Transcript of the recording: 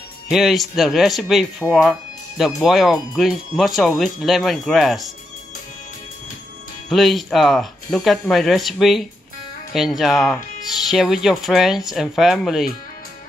Here is the recipe for the boiled green mussel with lemongrass. Please look at my recipe and share with your friends and family.